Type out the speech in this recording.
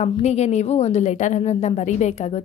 ಕಂಪ್ನಿಗೆ ನೀವು ಒಂದು ಲೆಟರ್ ಅನ್ನೋದನ್ನ ಬರೀಬೇಕಾಗುತ್ತೆ.